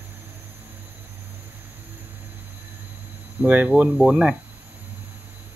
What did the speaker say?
10V 4 này.